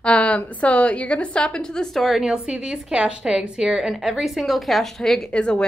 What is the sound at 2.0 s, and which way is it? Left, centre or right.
A woman's voice, centre.